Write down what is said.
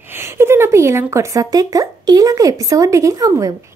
ඉතින් අපි ඊළඟ කොටසත් එක්ක ඊළඟ එපිසෝඩ් එකෙන් හමු වෙමු.